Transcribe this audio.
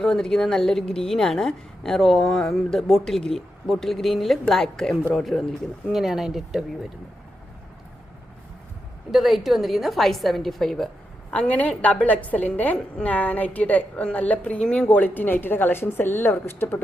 വന്നിരിക്കുന്നത് നല്ലൊരു ഗ്രീനാണ്, ഇത് ബോട്ടിൽ ഗ്രീൻ. ബോട്ടിൽ ഗ്രീനിൽ ബ്ലാക്ക് എംബ്രോയ്ഡറി വന്നിരിക്കുന്നു. ഇങ്ങനെയാണ് അതിന്റെ ഇട്ട വ്യൂ വരുന്നത്. ഇതിന്റെ റേറ്റ് വന്നിരിക്കുന്നത് 575. അങ്ങനെ ഡബിൾ എക്സലിന്റെ നൈറ്റിയുടെ നല്ല പ്രീമിയം ക്വാളിറ്റി നൈറ്റിയുടെ കളക്ഷൻസ് എല്ലാവർക്കും ഇഷ്ടപ്പെട്ടു.